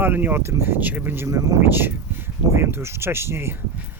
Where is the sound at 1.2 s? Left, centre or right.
Right.